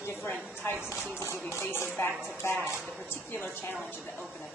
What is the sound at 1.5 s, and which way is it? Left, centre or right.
A woman's voice, left.